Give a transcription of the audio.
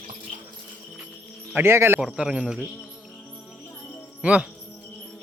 അടിയാക്കല്ല പുറത്തിറങ്ങുന്നത്. വാ.